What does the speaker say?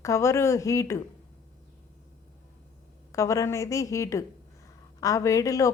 Cover heat, cover అనేది heat. ఆ వేడిలో.